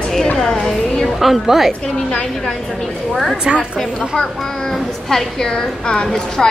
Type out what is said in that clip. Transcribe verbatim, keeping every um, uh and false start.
Today. On what? It's gonna be ninety-nine seventy-four. Exactly. That's for the heartworm, his pedicure, um, his tri.